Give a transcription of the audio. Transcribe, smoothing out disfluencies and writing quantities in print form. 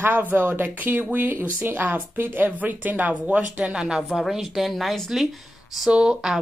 Have the kiwi. You see, I have peeled everything. I've washed them and I've arranged them nicely. So